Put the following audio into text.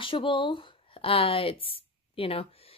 Washable. It's, you know,